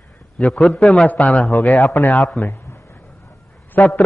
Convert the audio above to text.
जो खुद पे मस्ताना हो गए अपने आप में। सब।